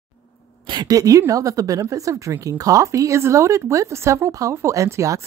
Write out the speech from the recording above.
Did you know that the benefits of drinking coffee is loaded with several powerful antioxidants?